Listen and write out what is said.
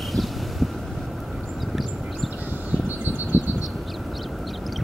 (no speech)